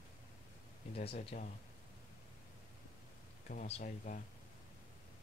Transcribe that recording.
你在睡觉？干嘛甩尾巴？